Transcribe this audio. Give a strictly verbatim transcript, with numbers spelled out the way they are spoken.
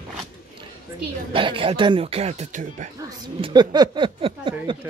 Bele kell tenni a keltetőbe.